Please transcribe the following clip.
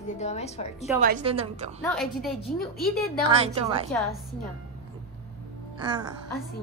Dedão é mais forte. Então vai de dedão, então. Não, é de dedinho e dedão. Ah, então vai. Aqui, ó, assim, ó. Ah. Assim.